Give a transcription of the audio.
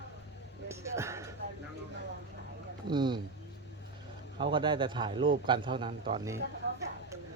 เขาก็ได้แต่ถ่ายรูปกันเท่านั้นตอนนี้